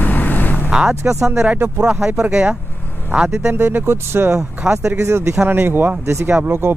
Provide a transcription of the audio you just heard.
आज का Sunday ride तो पूरा हाई पर गया। आते टाइम तो इन्हें कुछ खास तरीके से तो दिखाना नहीं हुआ, जैसे कि आप लोग को।